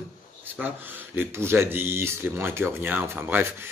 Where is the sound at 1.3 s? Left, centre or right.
Right.